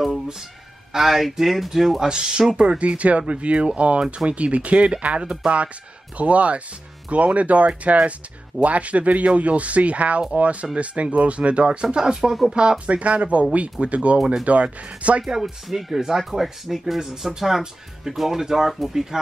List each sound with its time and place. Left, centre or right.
0.9 s speech: centre
2.0 s speech: centre
12.5 s speech: right
15.4 s speech: centre
15.9 s speech: centre